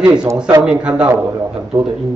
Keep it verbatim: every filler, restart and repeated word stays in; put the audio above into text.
可以从上面看到我有很多的应。